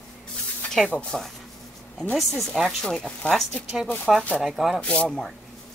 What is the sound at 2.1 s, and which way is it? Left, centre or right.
Speech, centre.